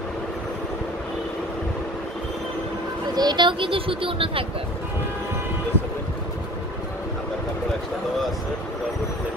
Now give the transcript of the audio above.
এটাও কিন্তু সুতি ওড়না থাকবে। হাতার কাপড় একসাথে দেওয়া আছে, পুরো বডিতে।